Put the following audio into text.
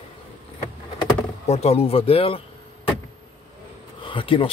Porta-luva dela. Aqui nós